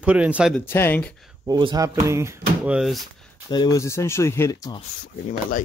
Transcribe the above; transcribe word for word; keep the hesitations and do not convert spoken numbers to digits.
Put it inside the tank. What was happening was that it was essentially hitting. Oh, fuck, I need my light.